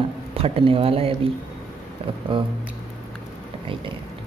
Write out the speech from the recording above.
फटने वाला है अभी। टाइट है।